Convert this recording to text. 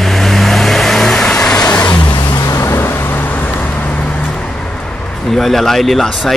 E olha lá, ele lá sai.